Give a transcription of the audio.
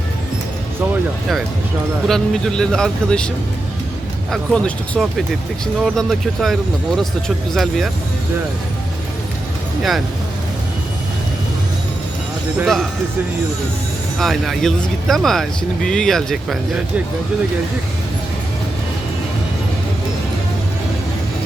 Savoy'da. Evet. Aşağıda. Buranın müdürleri de arkadaşım. Ya konuştuk, sohbet ettik. Şimdi oradan da kötü ayrılmadım. Orası da çok güzel bir yer. Evet. Yani Hadi ben gitti senin yıldız. Aynen. Yıldız gitti ama şimdi büyüğü gelecek bence. Gelecek. Bence de gelecek.